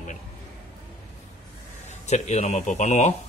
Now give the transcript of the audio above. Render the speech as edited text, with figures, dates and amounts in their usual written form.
சரி, இதை நம்ம இப்போ பண்ணுவோம்.